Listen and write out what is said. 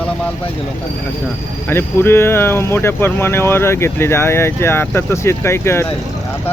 माल पाहिजे लोकांना. अच्छा, आणि पूर्वी मोठ्या प्रमाणावर घेतले जायचे, आता तसे काही नाही, आता.